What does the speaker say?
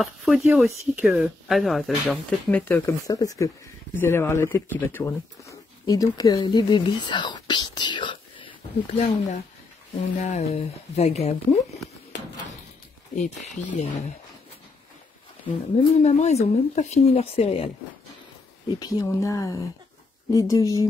Faut dire aussi que... Attends, attends, je vais peut-être mettre comme ça parce que vous allez avoir la tête qui va tourner. Et donc, les bébés, ça roupille dur. Donc là, on a Vagabond. Et puis, même les mamans, elles ont même pas fini leurs céréales. Et puis, on a les deux jumeaux.